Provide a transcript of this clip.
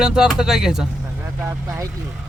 यांचा अर्थ काय घ्यायचा? सगळ्याचा अर्थ आहे की.